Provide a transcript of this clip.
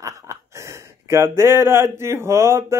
Cadeira de roda.